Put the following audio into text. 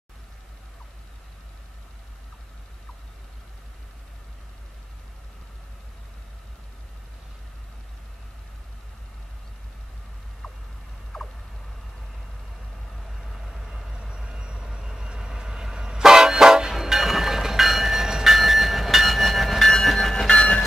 (no speech)